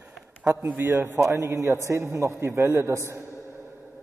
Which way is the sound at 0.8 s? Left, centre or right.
Right.